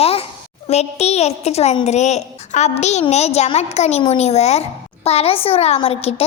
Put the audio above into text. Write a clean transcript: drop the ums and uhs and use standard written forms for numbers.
வெட்டி எடுத்துட்டு வந்துரு அப்படின்னு ஜமதக்னி முனிவர் பரசுராமர்கிட்ட